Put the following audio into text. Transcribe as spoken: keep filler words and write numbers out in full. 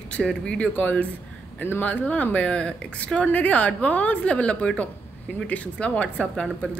Picture, video calls, இந்த மாதிரிலாம் நம்ம எக்ஸ்ட்ராடினரி அட்வான்ஸ் லெவலில் போயிட்டோம். இன்விடேஷன்ஸ்லாம் வாட்ஸ்அப்பில் அனுப்புறது.